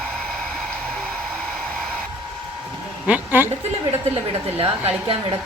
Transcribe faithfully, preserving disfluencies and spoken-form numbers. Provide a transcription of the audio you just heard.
വിടത്തില്ല, വിടത്തില്ല, വിടത്തില്ല, കളിക്കാൻ വിടത്തില്ല.